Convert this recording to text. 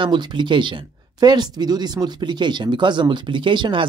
Multiplication. First we do this multiplication because the multiplication has